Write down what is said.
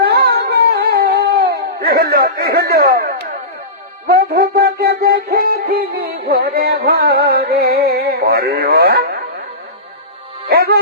কি হলো, কি হলো? বধু তোকে দেখেছিলি ঘরে ঘরে। আরে বাহ। এগো।